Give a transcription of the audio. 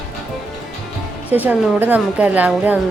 ശേഷം ഒന്നുകൂടി നമുക്കെല്ലാം കൂടി.